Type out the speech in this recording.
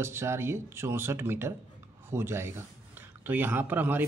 4 ये 64 मीटर हो जाएगा। तो यहाँ पर हमारे।